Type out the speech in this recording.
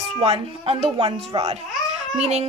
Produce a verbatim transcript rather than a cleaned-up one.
one on the ones rod, meaning